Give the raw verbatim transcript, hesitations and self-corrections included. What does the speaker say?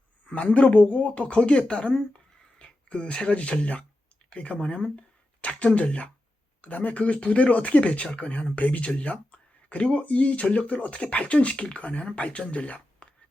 만들어 보고 또 거기에 따른 그 세 가지 전략. 그러니까 뭐냐면 작전 전략, 그 다음에 그 부대를 어떻게 배치할 거냐 하는 배비 전략, 그리고 이 전력들을 어떻게 발전시킬 거냐 하는 발전 전략.